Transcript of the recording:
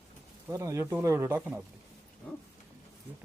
बरं ना, यूट्यूबला व्हिडिओ टाकू ना आपली. हं?